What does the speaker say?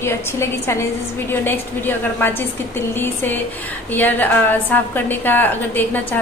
अच्छी लगी challenges video. Next video अगर माचिस की तिल्ली से ईयर साफ करने का अगर देखना चाहते।